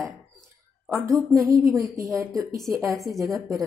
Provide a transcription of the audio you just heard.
और धूप नहीं भी मिलती है तो इसे ऐसी जगह पर।